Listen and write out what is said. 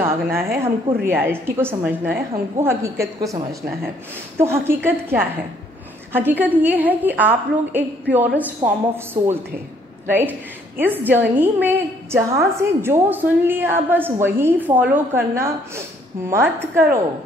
जागना है, हमको रियलिटी को समझना है, हमको हकीकत को समझना है। तो हकीकत क्या है? हकीकत ये है कि आप लोग एक purest form of soul थे, राइट। इस जर्नी में जहाँ से जो सुन लिया बस वही फॉलो करना मत करो।